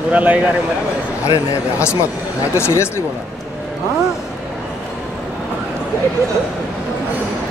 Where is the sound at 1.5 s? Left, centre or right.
Left.